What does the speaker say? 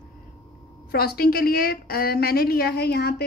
Frosting के लिए मैंने लिया है यहाँ पे।